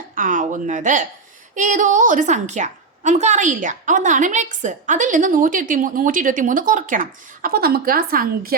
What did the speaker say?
ആവുന്നത്. ഏതോ ഒരു സംഖ്യ നമുക്കറിയില്ല, അതാണ് നമ്മൾ എക്സ്. അതിൽ നിന്ന് 123 കുറയ്ക്കണം. അപ്പോൾ നമുക്ക് ആ സംഖ്യ.